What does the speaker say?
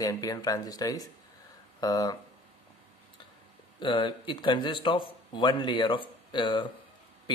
NPN transistor is it consists of one layer of P.